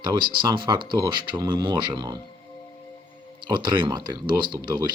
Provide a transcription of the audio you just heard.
Та ось сам факт того, що ми можемо отримати доступ до вищих